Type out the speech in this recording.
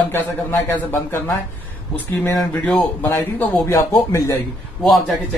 कैसे करना है, कैसे बंद करना है, उसकी मैंने वीडियो बनाई थी, तो वो भी आपको मिल जाएगी, वो आप जाके चेक।